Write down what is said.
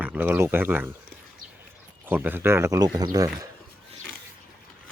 แล้วก็ลูบไปข้างหลัง คนไปข้างหน้าแล้วก็ลูบไปข้างหน้า